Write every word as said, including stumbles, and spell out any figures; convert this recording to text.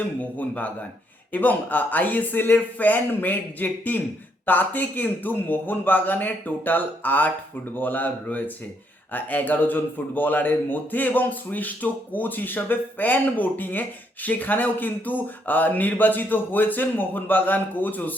মোহনবাগান। এবং আইএসএল এর fan made যে টিম, তাতে কিন্তু মোহনবাগানের টোটাল আট ফুটবলার রয়েছে এগারো জন ফুটবলারের মধ্যে, এবং শ্রেষ্ঠ কোচ হিসাবে ফ্যান ভোটিংয়ে সেখানেও কিন্তু নির্বাচিত হয়েছেন মোহনবাগান কোচ।